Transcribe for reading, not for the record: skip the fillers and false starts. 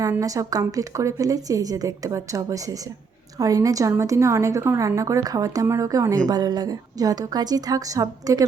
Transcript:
রান্না সব কমপ্লিট করে ফেলেছি, এই যে দেখতে পাচ্ছ অবশেষে। অরিনের জন্মদিনে অনেক রকম রান্না করে খাওয়াতে আমার ওকে অনেক ভালো লাগে। যত কাজই থাক সব থেকে।